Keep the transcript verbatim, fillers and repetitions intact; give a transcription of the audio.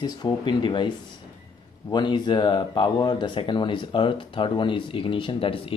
This is four pin device. One is uh, power, the second one is earth, third one is ignition, that is